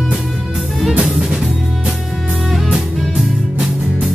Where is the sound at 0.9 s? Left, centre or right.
Centre.